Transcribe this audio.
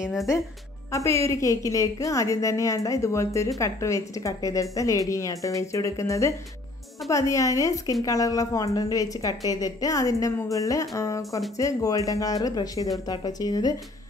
ചെയ്യുന്നത്. അപ്പോൾ ഈ ഒരു കേക്കിലേക്ക് ആദ്യം തന്നെ ഞാൻ ഇതുപോലത്തെ ഒരു കട്ടർ വെച്ചിട്ട് കട്ട് ചെയ്തെടുത്ത ലേഡീനെയാട്ടോ വെച്ച് കൊടുക്കുന്നത്. അപ്പോൾ അത് ഞാൻ സ്കിൻ കളറുള്ള ഫോണ്ടന്റ് വെച്ച് കട്ട് ചെയ്തിട്ട് അതിന്റെ മുകളിൽ കുറച്ച് golden colour brush ചെയ്ത് കൊടുത്താട്ടോ ചെയ്യുന്നത്.